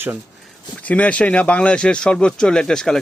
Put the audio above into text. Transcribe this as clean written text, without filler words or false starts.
সিমের না, বাংলাদেশের সর্বোচ্চ লেটেস্ট কালেকশন।